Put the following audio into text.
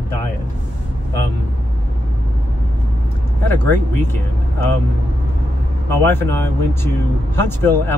Diet. Had a great weekend. My wife and I went to Huntsville,